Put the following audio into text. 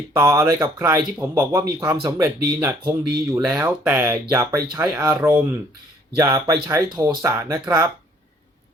ติดต่ออะไรกับใครที่ผมบอกว่ามีความสำเร็จดีนะคงดีอยู่แล้ว แต่อย่าไปใช้อารมณ์ อย่าไปใช้โทสะนะครับ